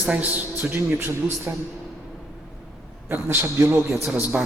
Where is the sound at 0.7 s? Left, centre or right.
Right.